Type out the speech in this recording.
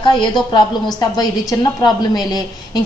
ఏదో ప్రాబ్లం వస్తే అబ్బా ఇది చిన్న ప్రాబ్లమేలే.